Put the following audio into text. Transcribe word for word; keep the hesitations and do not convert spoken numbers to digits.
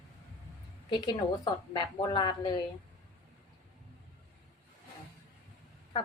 พริกขี้หนูสดแบบโบราณเลย ถ้า